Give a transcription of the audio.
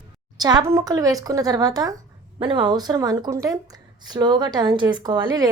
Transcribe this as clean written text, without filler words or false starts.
చేప ముక్కలు వేసుకున్న తర్వాత మనం అవసరం అనుకుంటే స్లోగా టర్న్ చేసుకోవాలి.